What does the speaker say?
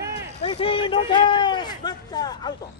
ナイスロケバッターアウト。